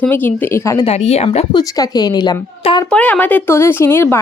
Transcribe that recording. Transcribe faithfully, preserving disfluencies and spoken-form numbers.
প্রথমে কিন্তু এখানে দাঁড়িয়ে আমরা ফুচকা খেয়ে নিলাম। তারপরে আমাদের তোজো চিনির।